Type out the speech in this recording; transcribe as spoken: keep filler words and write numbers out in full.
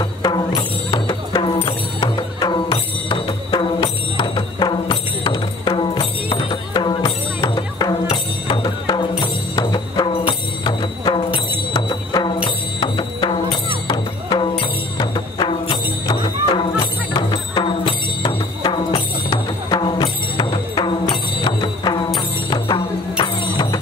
(no speech)